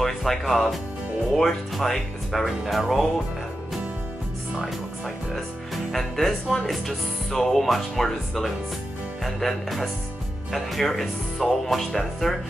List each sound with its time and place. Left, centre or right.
0.0 s speech: centre
1.8 s speech: centre
5.9 s speech: centre